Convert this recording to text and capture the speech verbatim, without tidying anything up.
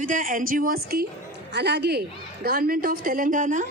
వివిధ ఎన్జిఓస్కి, అలాగే government of Telangana.